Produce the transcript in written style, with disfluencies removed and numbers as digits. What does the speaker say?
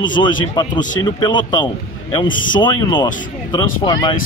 Hoje em Patrocínio Pelotão. É um sonho nosso transformar esse